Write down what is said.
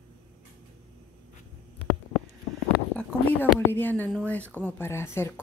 La comida boliviana no es como para hacer.